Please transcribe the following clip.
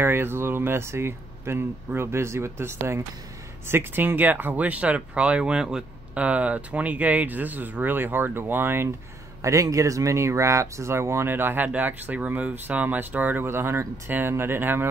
Area is a little messy. Been real busy with this thing. 16 gauge. I wish I'd have probably went with 20 gauge. This was really hard to wind. I didn't get as many wraps as I wanted. I had to actually remove some. I started with 110. I didn't have enough.